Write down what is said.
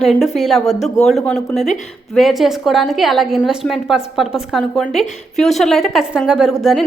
రెండు ఫీల్ అవ్వద్దు. Gold కొనుక్కునేది wear చేసుకోవడానికి, అలాగే ఇన్వెస్ట్మెంట్ పర్పస్ కనుక్కోండి. ఫ్యూచర్లో అయితే ఖచ్చితంగా పెరుగుతుందని.